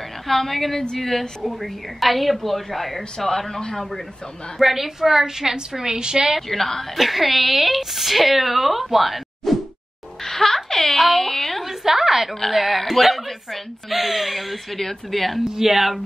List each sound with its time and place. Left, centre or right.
0.3 s a woman's voice: centre
3.3 s a woman's voice: centre
4.6 s a woman's voice: centre; by 6.2 s right
6.5 s a woman's voice: centre
7.0 s a woman's voice: centre
9.5 s whoosh: centre
10.2 s a sound: centre
11.8 s a sound: centre
12.4 s a woman's voice: centre
14.8 s a woman's voice: centre
15.4 s a woman's voice: centre